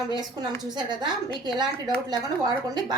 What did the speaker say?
వేసుకున్నాం చూసారు కదా. మీకు ఎలాంటి డౌట్ లేకుండా వాడుకోండి.